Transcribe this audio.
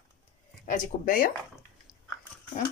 ادي كوباية.